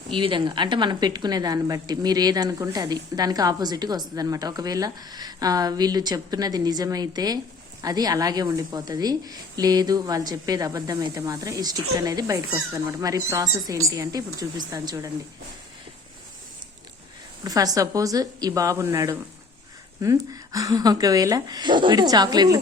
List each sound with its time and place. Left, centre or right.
0.1 s a woman's voice: centre
17.4 s a woman's voice: centre